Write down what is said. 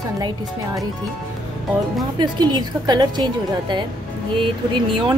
Sunlight इसमें आ रही थी और वहाँ पे उसकी लीव्स का कलर चेंज हो जाता है। ये थोड़ी नियॉन।